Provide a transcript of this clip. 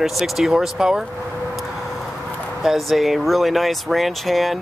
160 horsepower. Has a really nice ranch hand.